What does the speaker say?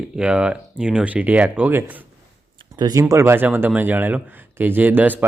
University Act, okay. તો simple ભાષામાં તમે જાણેલો કે જે 10.